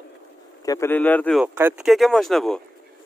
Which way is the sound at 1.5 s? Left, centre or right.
Centre.